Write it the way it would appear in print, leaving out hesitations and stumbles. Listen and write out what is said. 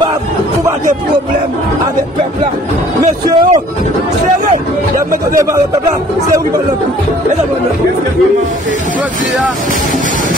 Pou pa gen pwoblèm avèk pèp la. Mesye yo sere, y ap mete devan avèk pèp la, se yo ki pral nan kou. E sa pwoblèm la. Jodi a.